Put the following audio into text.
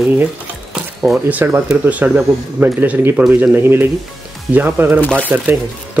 नहीं है। और इस साइड बात करें तो इस साइड भी आपको वेंटिलेशन की प्रोविज़न नहीं मिलेगी। यहाँ पर अगर हम बात करते हैं तो